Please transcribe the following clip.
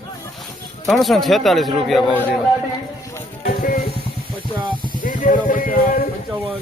346 રૂપિયા ભાવ થયો. 50, 49, 55.